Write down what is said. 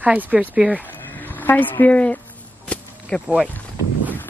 Hi, Spirit, Spirit. Hi, Spirit. Good boy.